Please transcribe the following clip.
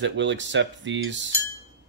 That will accept these.